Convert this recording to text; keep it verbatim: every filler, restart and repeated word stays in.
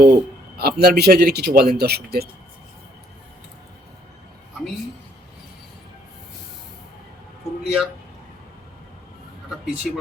আপনার বিষয়ে যদি কিছু বলেন দর্শকদের। আমি পুরুলিয়ার একটা পিছিয়ে।